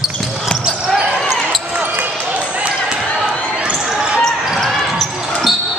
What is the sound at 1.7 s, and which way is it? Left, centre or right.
Basketball bounce, right.